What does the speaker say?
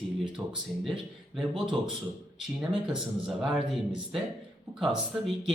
Bir toksindir ve botoksu çiğneme kasımıza verdiğimizde bu kasta bir